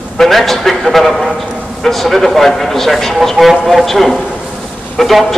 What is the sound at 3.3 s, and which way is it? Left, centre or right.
Speech, centre.